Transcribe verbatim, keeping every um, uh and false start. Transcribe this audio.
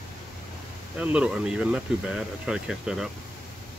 A little uneven, not too bad. I try to catch that up.